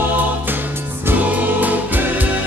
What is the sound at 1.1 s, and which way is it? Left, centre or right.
Music, right.